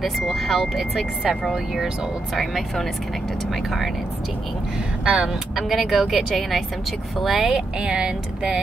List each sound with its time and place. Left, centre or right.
0.0 s speech: centre
2.3 s speech: centre
5.0 s speech: right
5.6 s a woman's voice: centre
7.8 s speech: centre